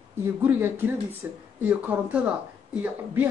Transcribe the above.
Iyo guriga kiradiisa iyo korontada iyo biyaha.